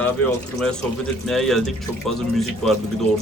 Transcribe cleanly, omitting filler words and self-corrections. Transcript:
Abi oturmaya, sohbet etmeye geldik. Çok fazla müzik vardı. Bir de.